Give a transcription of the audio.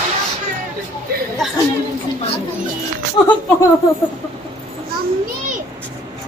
Mummy.